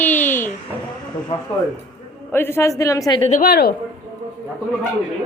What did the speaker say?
ওই যে সস দিলাম সাইডে, দেবো আরো।